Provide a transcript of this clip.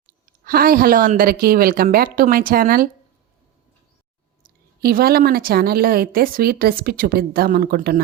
Hi hello అందరికీ, welcome back to my channel. ఇవాళ మన ఛానల్లో అయితే స్వీట్ రెసిపీ చూపిద్దాం అనుకుంటున్నాను.